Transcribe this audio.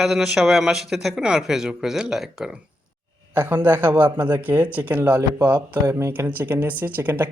তার জন্য সবাই আমার সাথে থাকুন, আমার ফেসবুক পেজে লাইক করুন। এখন দেখাবো আপনাদেরকে চিকেন ললিপপ। তো আমি এখানে চিকেন নিয়েছি, চিকেনটা।